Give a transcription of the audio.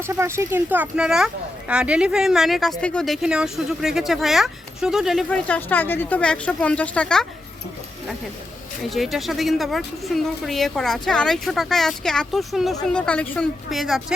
পাশাপাশি কিন্তু আপনারা ডেলিভারি ম্যানের কাছ থেকেও দেখে নেওয়ার সুযোগ রেখেছে ভাইয়া। শুধু ডেলিভারি চার্জটা আগে দিতে হবে 150 টাকা। দেখেন এই যে এটার সাথে কিন্তু আবার খুব সুন্দর করে ইয়ে করা আছে। 250 টাকায় আজকে এত সুন্দর সুন্দর কালেকশন পেয়ে যাচ্ছে।